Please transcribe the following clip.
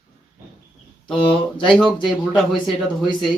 তো যাই হোক, যে ভুলটা হয়েছে এটা তো হয়েছেই।